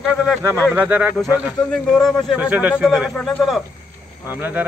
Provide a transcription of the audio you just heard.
ना, मामलादाराक social distancing दवरा मातशें. Social distancing. फाटल्यान चला. मामलादार.